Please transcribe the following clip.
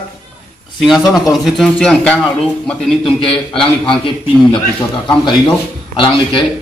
Singhason constituency angkang arlo mate nelitum ke alangliphan ke pini lapu chot akam kalilo, alangli ke.